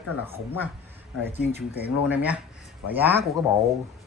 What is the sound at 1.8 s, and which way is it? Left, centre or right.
Speech, centre.